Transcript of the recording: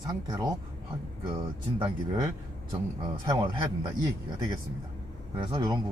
상태로 그 진단기를 사용을 해야 된다, 이 얘기가 되겠습니다. 그래서 이런.